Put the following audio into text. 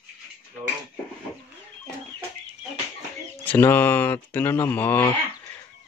Cho nó từ nó mò.